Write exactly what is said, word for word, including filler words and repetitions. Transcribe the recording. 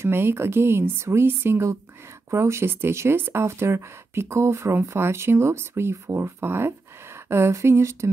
Make again three single crochet stitches after picot from five chain loops, three, four, five. Uh, finish to